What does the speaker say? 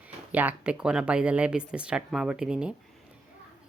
ಯಾಕೆ ಬೇಕು ಅನ್ನೋ ಭಯದಲ್ಲೇ ಬಿಸ್ನೆಸ್ ಸ್ಟಾರ್ಟ್ ಮಾಡಿಬಿಟ್ಟಿದ್ದೀನಿ.